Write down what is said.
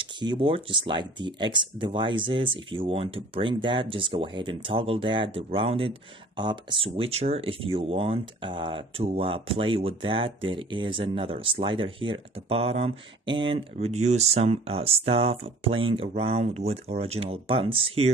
Keyboard, just like the X devices. If you want to bring that, just go ahead and toggle that. The rounded up switcher, if you want to play with that, there is another slider here at the bottom, and reduce some stuff playing around with original buttons here.